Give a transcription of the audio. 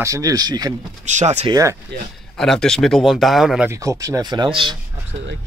Passengers, you can sat here and have this middle one down and have your cups and everything else. Yeah, absolutely.